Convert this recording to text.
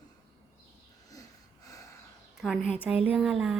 ถอนหายใจเรื่องอะไร